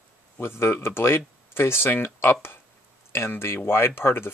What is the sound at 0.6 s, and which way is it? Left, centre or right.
Speech, left.